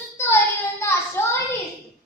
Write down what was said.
Історію нашого лісу.